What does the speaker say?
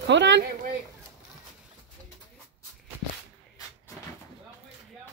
Hold on. Hey, wait.